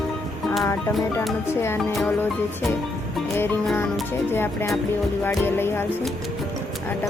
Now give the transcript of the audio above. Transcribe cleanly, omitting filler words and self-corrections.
આ ટમેટાનું છે અને ઓલો જે છે એ રીંગણાનું છે, જે આપણે આપણી ઓલી વાડીએ લઈ હાલશું. આ.